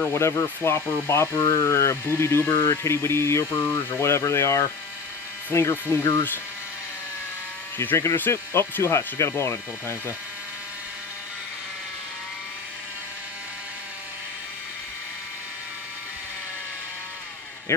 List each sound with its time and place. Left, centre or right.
0.1 s speech: left
7.7 s speech: left
8.3 s speech: left
17.7 s speech: left